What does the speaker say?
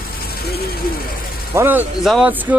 Mana заводской.